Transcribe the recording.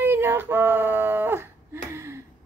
Ay, nako.